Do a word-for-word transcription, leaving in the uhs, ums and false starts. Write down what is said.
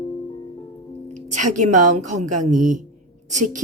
자기 마음 건강히 지키.